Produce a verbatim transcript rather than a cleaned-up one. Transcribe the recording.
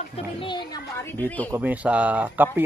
Dito kami sa Kape.